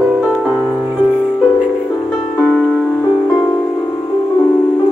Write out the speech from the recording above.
(no speech)